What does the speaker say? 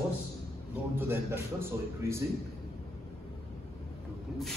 Force going to the inductor, so increasing. Okay.